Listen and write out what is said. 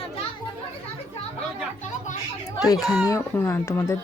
তো এখানে তোমাদের।